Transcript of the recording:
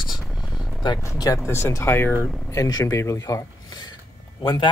That get this entire engine bay really hot. When that